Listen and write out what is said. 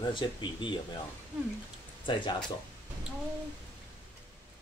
那些比例有没有？在家种。哦。